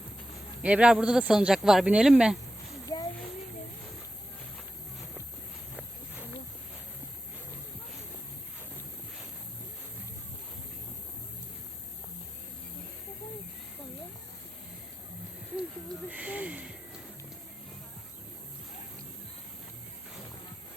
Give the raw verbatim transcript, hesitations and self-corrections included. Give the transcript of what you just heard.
Ebrar, burada da salıncak var. Binelim mi? Gel. Çünkü burada.